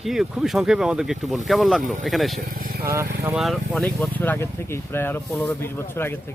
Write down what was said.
কি খুবই সংক্ষেপে আমাদেরকে একটু বলুন, কেমন লাগলো এখানে এসে? আমার অনেক বছর আগের থেকেই, প্রায় আরো 15-20 বছর আগের থেকে।